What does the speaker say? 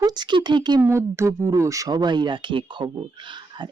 পুচকি থেকে মধ্য বুড়ো সবাই রাখে খবর। আর।